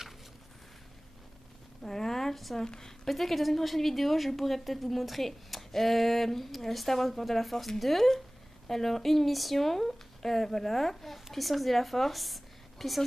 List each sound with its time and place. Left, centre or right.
1.8 s a sound: centre
2.5 s a woman's voice: left
3.1 s a woman's voice: centre